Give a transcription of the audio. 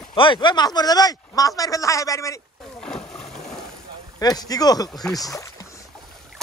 ওই ওই মাছ মরে যাবে, মাছ মারি ফেললে, হায় ব্যারি মারি। কি গো?